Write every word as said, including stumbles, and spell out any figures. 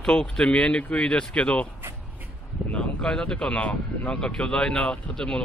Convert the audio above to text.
遠くて見えにくいですけど、何階建てかな、なんか巨大な建物。